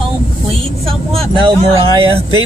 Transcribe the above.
Home clean somewhat? No, Mariah. Be